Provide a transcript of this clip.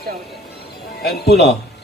And Pune.